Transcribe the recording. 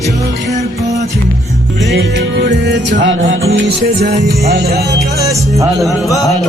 চোখের পথে উড়ে উড়ে চলে মিশে যায় আকাশে। Hello, hello.